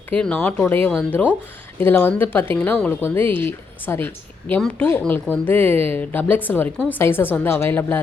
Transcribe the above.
நாட்டோடையே வந்துடும். இதில் வந்து பார்த்திங்கன்னா உங்களுக்கு வந்து, சாரி, M2 உங்களுக்கு வந்து XXL வரைக்கும் சைஸஸ் வந்து அவைலபிளாக.